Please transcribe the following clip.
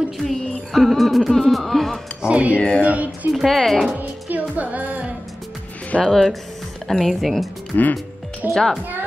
3, Oh yeah. Okay. That looks amazing. Good job.